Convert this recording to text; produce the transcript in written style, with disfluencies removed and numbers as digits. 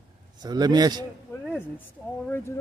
So let me ask you. What it is, it's all original.